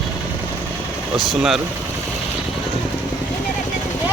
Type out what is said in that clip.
వస్తున్నారు.